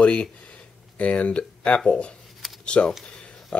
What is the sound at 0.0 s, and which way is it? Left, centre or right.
Speech, left.